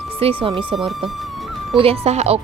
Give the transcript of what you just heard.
Shri Swami Samarth. उद्या 6.